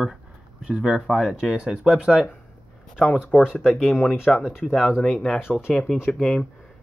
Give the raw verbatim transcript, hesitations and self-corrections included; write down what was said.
Which is verified at J S A's website. Thomas, of course, hit that game-winning shot in the two thousand eight National Championship game.